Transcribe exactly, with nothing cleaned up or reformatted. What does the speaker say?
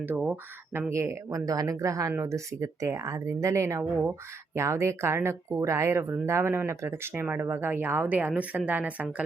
ಒಂದು ನಮಗೆ ಒಂದು ಅನುಗ್ರಹ ಅನ್ನೋದು ಸಿಗುತ್ತೆ. ಆದ್ದರಿಂದಲೇ ನಾವು ಯಾವುದೇ ಕಾರಣಕ್ಕೂ ರಾಯರ ವೃಂದಾವನವನ್ನು ಪ್ರದಕ್ಷಿಣೆ ಮಾಡುವಾಗ ಯಾವುದೇ ಅನುಸಂಧಾನ ಸಂಕಲ್ಪ.